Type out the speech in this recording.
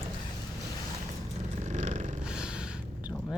Don't